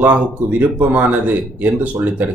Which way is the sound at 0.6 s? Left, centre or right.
Right.